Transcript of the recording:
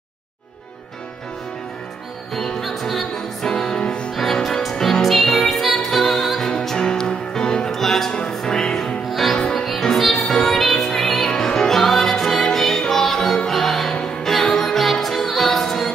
Believe how time moves on. Blink and 20 years have gone. At last we're free. Life begins at 43. What a journey, what a ride. Now we're back to us.